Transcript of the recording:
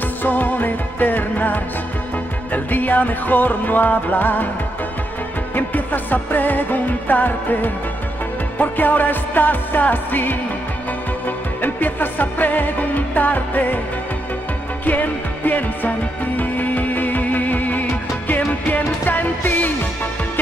Son eternas, del día mejor no hablar. Y empiezas a preguntarte por qué ahora estás así. Empiezas a preguntarte quién piensa en ti, quién piensa en ti.